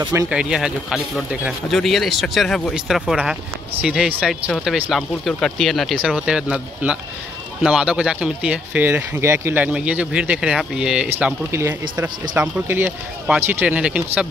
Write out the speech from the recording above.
Development का area है जो खाली प्लॉट देख रहे हैं। जो रियल स्ट्रक्चर है वो इस तरफ हो रहा है, सीधे इस साइड से होते हुए इस्लामपुर की ओर कटती है, नटेसर होते हुए नवादा को जाकर मिलती है, फिर गया की लाइन में। ये जो भीड़ देख रहे हैं आप, ये इस्लामपुर के लिए है। इस तरफ इस्लामपुर के लिए 5 ही ट्रेन है, लेकिन सब।